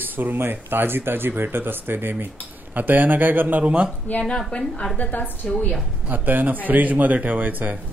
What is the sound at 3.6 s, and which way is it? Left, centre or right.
Speech, right.